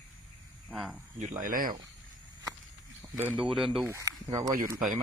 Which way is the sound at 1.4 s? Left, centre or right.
Right.